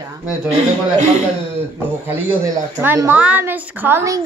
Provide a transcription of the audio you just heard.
Mira, todavía tengo en la espalda los ojalillos de la My mom is calling.